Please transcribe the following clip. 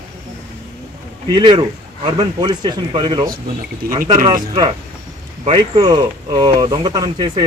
Pileru urban police station పరిధిలో అంతర్రాష్ట్ర bike దొంగతనం చేసే.